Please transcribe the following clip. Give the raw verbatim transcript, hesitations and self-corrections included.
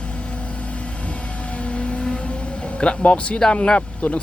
กระบอกสีดำครับตัวหนัง